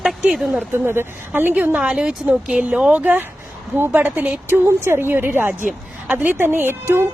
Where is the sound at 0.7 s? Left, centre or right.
Right.